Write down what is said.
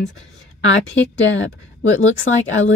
I picked up what looks like a